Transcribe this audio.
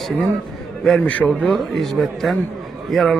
Belediyesi'nin vermiş olduğu hizmetten yararlanıyor.